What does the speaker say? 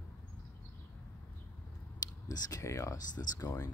This chaos that's going